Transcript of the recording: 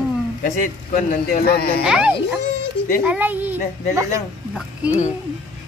Kasi, kuan, nanti ulog, nanti. Ay! Alay. Dali lang. Laki.